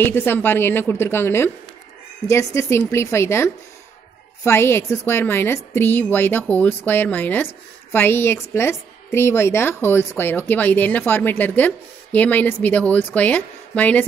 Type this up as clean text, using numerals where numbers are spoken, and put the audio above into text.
Eighth sum பாருங்க என்ன கொடுத்துருக்காங்கன்னு. Just simplify the 5x square minus 3y the whole square minus 5x plus 3y the whole square. ஓகேவா? இது என்ன ஃபார்மேட்டில் இருக்குது? A minus b the whole square minus.